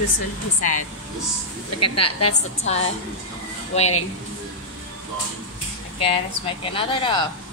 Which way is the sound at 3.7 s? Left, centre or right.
Left.